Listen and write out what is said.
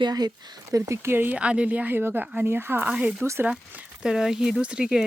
आहेत तर ती केळी आलेली आहे बघा. आणि हा आहे दुसरा, तर ही दुसरी केळी.